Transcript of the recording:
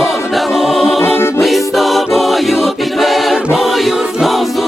Дало, ми з тобою під вербою знов.